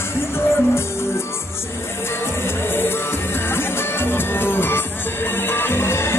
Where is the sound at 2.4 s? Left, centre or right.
Left.